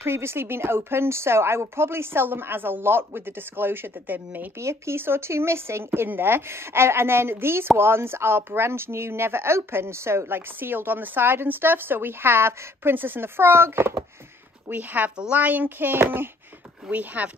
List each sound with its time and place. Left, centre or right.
0.0 s speech: right
4.6 s speech: right
6.0 s speech: right
14.7 s speech: right
16.9 s speech: right